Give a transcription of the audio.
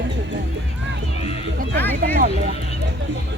มันเตะได้ตลอดเลยอะ